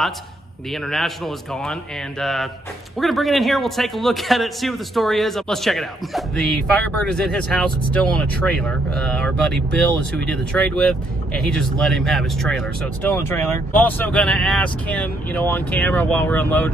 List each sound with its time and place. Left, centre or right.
0.7 s speech: centre